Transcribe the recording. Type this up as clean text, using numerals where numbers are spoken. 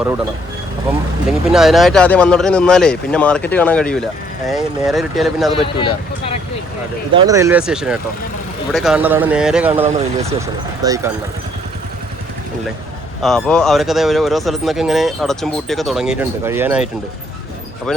വിടണം. അപ്പം ഇല്ലെങ്കിൽ പിന്നെ അതിനായിട്ട് ആദ്യം വന്നുടനെ നിന്നാലേ പിന്നെ മാർക്കറ്റ് കാണാൻ കഴിയൂല. നേരെ കിട്ടിയാലേ പിന്നെ അത് പറ്റൂല. അതെ, ഇതാണ് റെയിൽവേ സ്റ്റേഷൻ കേട്ടോ. ഇവിടെ കാണുന്നതാണ്, നേരെ കാണുന്നതാണ് റെയിൽവേ സ്റ്റേഷൻ. ഇതായി കാണുന്നത് അല്ലേ? അപ്പോൾ അവരൊക്കെ ദേ ഓരോ സ്ഥലത്തു നിന്നൊക്കെ ഇങ്ങനെ അടച്ചും പൂട്ടിയൊക്കെ തുടങ്ങിയിട്ടുണ്ട്, കഴിയാനായിട്ടുണ്ട്. അപ്പോൾ.